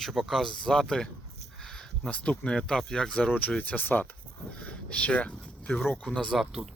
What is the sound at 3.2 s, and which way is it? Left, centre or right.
Speech, left.